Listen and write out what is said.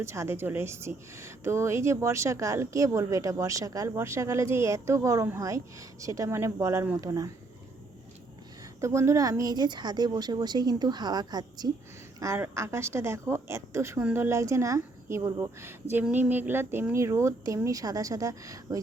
ছাদে চলে এসেছি। তো এই যে বর্ষাকাল, কে বলবে এটা বর্ষাকাল? বর্ষাকালে যে এত গরম হয় সেটা মানে বলার মতো না। তো বন্ধুরা, আমি এই যে ছাদে বসে বসে কিন্তু হাওয়া খাচ্ছি, আর আকাশটা দেখো এত সুন্দর লাগছে না, কি বলবো, যেমনি মেঘলা তেমনি রোদ, তেমনি সাদা সাদা ওই।